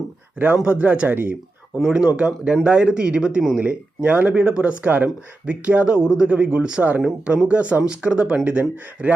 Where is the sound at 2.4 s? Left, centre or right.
Centre.